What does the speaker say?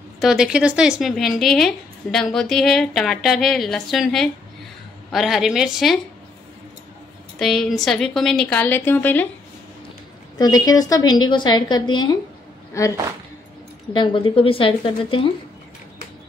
तो देखिए दोस्तों, इसमें भिंडी है, डंगबोदी है, टमाटर है, लहसुन है और हरी मिर्च है। तो इन सभी को मैं निकाल लेती हूँ पहले। तो देखिए दोस्तों, भिंडी को साइड कर दिए हैं और डंगबोदी को भी साइड कर देते हैं।